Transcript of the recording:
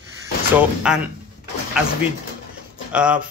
So, and as we